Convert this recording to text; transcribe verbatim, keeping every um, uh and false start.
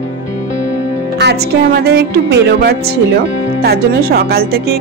আজকে আমাদের একটু বেরোবার ছিল, তার জন্য সকাল থেকে।